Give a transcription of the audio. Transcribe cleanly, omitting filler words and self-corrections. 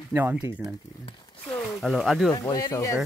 No, I'm teasing. I'm teasing. So Hello, I'll do a voiceover.